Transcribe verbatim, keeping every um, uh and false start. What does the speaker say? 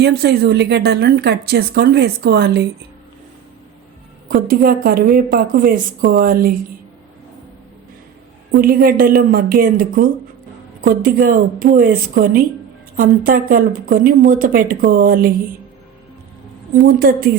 Medium size ఉల్లిగడ్డలను cut చేసుకొని వేసుకోవాలి. కొద్దిగా కరివేపాకు వేసుకోవాలి. ఉల్లిగడ్డలు మగ్గేందుకు కొద్దిగా ఉప్పు వేసుకొని అంతా కలుపుకొని మూత పెట్టుకోవాలి. మూత తీ.